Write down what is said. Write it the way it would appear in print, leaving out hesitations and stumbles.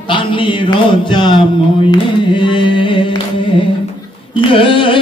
Tani roja moye. Ye.